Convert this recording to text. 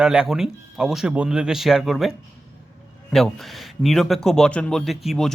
লেখনি অবশ্যই বন্ধুদেরকে শেয়ার করবে। দেখো, নিরপেক্ষ বচন বলতে কী বোঝো?